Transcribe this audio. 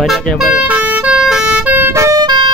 Banyak ya, Mbak ya.